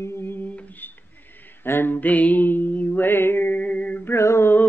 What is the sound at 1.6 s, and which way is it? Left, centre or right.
Mantra, left.